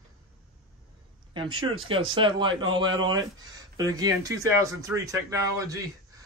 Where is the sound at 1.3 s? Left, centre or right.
Centre.